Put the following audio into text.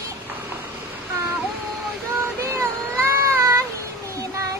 A'udzu billahi.